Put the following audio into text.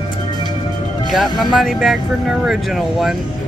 Got my money back from the original one.